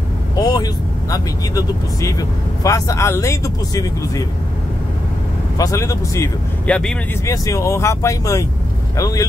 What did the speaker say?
Honre-os na medida do possível. Faça além do possível, inclusive. Faça além do possível. E a Bíblia diz bem assim: honrar pai e mãe. Ele